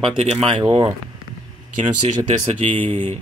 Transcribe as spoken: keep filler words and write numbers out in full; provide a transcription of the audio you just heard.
Bateria maior, que não seja dessa de.